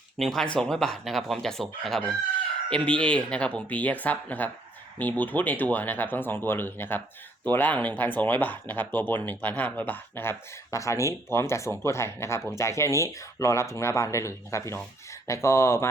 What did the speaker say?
1,200 บาทนะครับ พร้อมจัดส่งนะครับผม MBA นะครับผม pre แยก sub นะครับมีบลูทูธในตัวนะครับทั้ง 2 ตัวเลยนะครับ ตัวล่าง 1,200 บาทนะครับ ตัวบน 1,500 บาทนะครับ ราคานี้พร้อมจัดส่งทั่วไทยนะครับ ผมจ่ายแค่นี้รอรับถึงหน้าบ้านได้เลยนะครับพี่น้อง แล้วก็มา